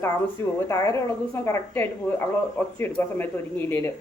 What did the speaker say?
താമസിച്ച് പോകും. തായറുള്ള ദിവസം കറക്റ്റായിട്ട് പോകും. അവൾ ഒച്ചയെടുക്കും ആ സമയത്ത് ഒരുങ്ങിയില്ലേൽ.